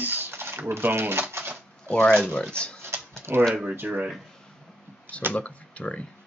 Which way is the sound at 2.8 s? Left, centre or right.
Right.